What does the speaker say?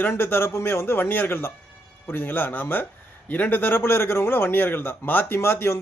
இரண்டு தரப்புமே வந்து வன்னியர்கள் தான். புரியுதுங்களா? நாம இரண்டு தரப்புல இருக்கிறவங்களும் வன்னியர்கள் தான். மாற்றி மாற்றி வந்து.